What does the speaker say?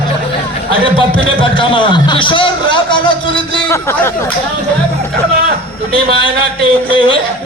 अरे पप्पीने फटका मारा. किशोर राव काना चुलीतली. तुम्ही मायना टेके.